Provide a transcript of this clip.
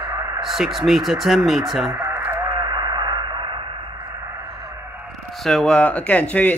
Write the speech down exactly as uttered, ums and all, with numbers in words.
six meter, ten meter. So uh, again, show you.